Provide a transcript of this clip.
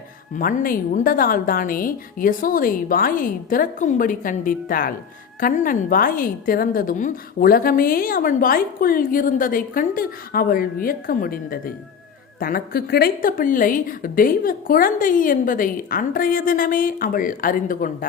மண்ணை உண்டதால் தானே யசோதை வாயை திறக்கும்படி கண்டித்தாள். கண்ணன் வாயை திறந்ததும் உலகமே அவன் வாய்க்குள் இருந்ததைக் கண்டு அவள் வியக்க முடிந்தது. தனக்கு கிடைத்த பிள்ளை தெய்வ குழந்தை என்பதை அன்றைய தினமே அவள் அறிந்து கொண்டாள்.